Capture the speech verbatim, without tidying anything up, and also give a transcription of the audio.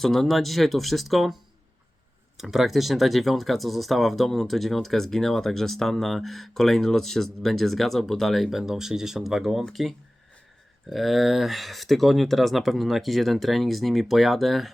Co, no na dzisiaj to wszystko. Praktycznie ta dziewiątka, co została w domu, no to dziewiątka zginęła, także stan na kolejny lot się będzie zgadzał, bo dalej będą sześćdziesiąt dwa gołąbki. W tygodniu teraz na pewno na jakiś jeden trening z nimi pojadę.